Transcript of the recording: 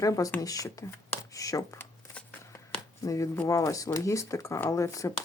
Треба знищити, щоб не відбувалась логістика, але це.